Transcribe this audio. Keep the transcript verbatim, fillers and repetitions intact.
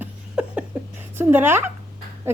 Sundara.